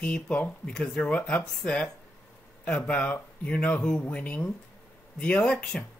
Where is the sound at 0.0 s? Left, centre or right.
Centre.